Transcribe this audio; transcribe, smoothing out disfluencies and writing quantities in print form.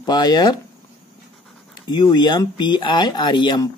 Umpire, UMPIRE.